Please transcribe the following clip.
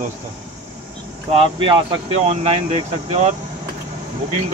दोस्तों। तो आप भी आ सकते हो, ऑनलाइन देख सकते हो और बुकिंग।